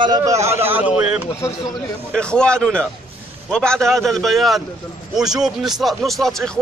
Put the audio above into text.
على عدوهم إخواننا. وبعد هذا البيان وجوب نصرة.